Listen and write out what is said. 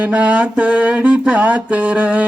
நான் தேடி பார்க்கிறேன்.